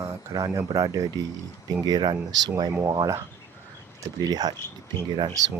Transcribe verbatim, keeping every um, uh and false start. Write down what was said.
Kerana berada di pinggiran Sungai Muar lah. Kita boleh lihat di pinggiran sungai.